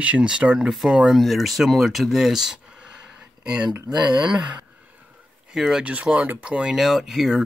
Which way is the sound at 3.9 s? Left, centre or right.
Centre.